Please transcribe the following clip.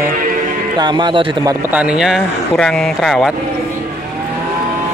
Lama atau di tempat petaninya kurang terawat.